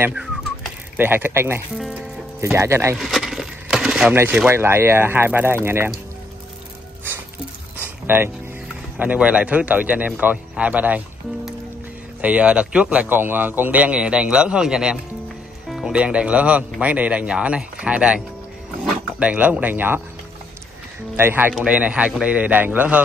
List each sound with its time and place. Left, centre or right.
0.9 s speech: right
1.7 s a man's voice: centre
2.5 s speech: right
3.0 s coin: centre
4.1 s speech: right
8.1 s a man's voice: right
8.9 s a man's voice: right
12.2 s speech: right
13.1 s a man's voice: right
13.7 s a man's voice: right
19.7 s a man's voice: right
21.2 s speech: right
21.6 s speech: right